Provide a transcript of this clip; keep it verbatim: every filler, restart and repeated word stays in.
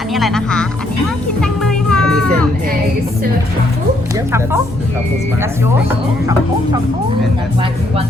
อันนี้อะไรนะคะ อันนี้น่ากินจังเลยค่ะ อันนี้เส้นเอง So truffle. Truffle? Yep, that's the truffle's mine. That's yours. Truffle, truffle. And that's One, one.